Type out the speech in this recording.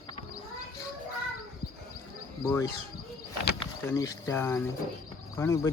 Boys, તનિષ્ઠા અને ઘણી બધી.